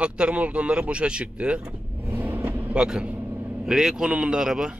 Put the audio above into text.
Aktarma organları boşa çıktı. Bakın. R konumunda araba.